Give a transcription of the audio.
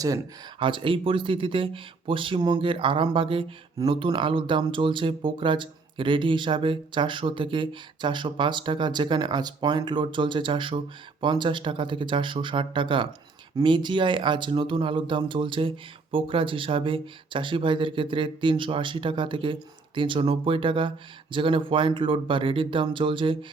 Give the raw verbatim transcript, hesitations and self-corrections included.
আজ এই পরিস্থিতিতে পশ্চিমবঙ্গের আরামবাগে নতুন আলুর দাম চলছে পোখরাজ রেডি হিসাবে চারশো থেকে চারশো পাঁচ টাকা, যেখানে আজ পয়েন্ট লোড চলছে চারশো পঞ্চাশ টাকা থেকে চারশো ষাট টাকা। মেজিয়ায় আজ নতুন আলুর দাম চলছে পোখরাজ হিসাবে চাষি ভাইদের ক্ষেত্রে তিনশো আশি টাকা থেকে তিনশো নব্বই টাকা, যেখানে পয়েন্ট লোড বা রেডির দাম চলছে।